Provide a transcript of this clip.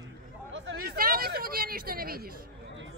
Ni sada sudija ništa ne vidiš.